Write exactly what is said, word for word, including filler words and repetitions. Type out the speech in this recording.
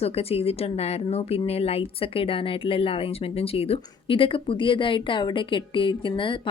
ഒക്കെ ചെയ്തിട്ടുണ്ടായിരുന്നു. പിന്നെ ലൈറ്റ്സ് ഒക്കെ ഇടാനായിട്ടുള്ള എല്ലാ അറേഞ്ച്മെൻറ്റും ചെയ്തു. ഇതൊക്കെ പുതിയതായിട്ട് അവിടെ കെട്ടിയിരിക്കുന്ന.